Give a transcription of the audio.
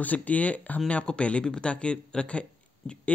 हो सकती है, हमने आपको पहले भी बता के रखा है।